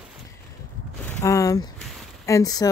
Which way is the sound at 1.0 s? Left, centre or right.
Centre.